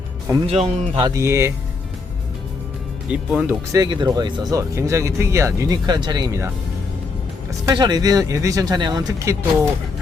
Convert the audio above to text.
검정 바디에 이쁜 녹색이 들어가 있어서 굉장히 특이한 unique한 차량입니다. Special edition 차량은 특히 또